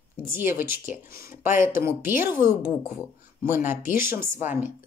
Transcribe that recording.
Девочки. Поэтому первую букву мы напишем с вами.